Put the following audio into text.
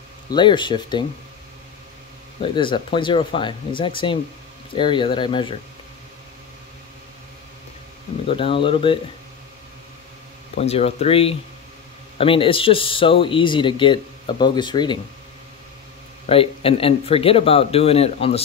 Layer shifting. Look, this is at 0.05, exact same area that I measured. Let me go down a little bit. 0.03. I mean, it's just so easy to get a bogus reading, right? And forget about doing it on the